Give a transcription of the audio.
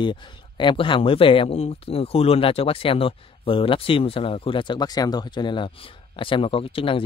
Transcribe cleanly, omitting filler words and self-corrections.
Em có hàng mới về em cũng khui luôn ra cho bác xem thôi, vừa lắp sim xong là khui ra cho các bác xem thôi, cho nên là xem nó có cái chức năng gì.